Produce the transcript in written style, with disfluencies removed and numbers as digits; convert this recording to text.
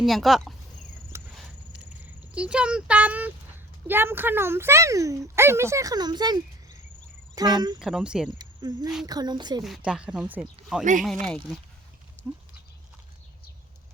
หยังก็ กินส้มตำยำขนมเส้น เอ้ยไม่ใช่ขนมเส้น แม่นขนมเส้น นั่นขนมเส้น จ้ะขนมเส้นเอาอีกยังไม่แม่อีกนี่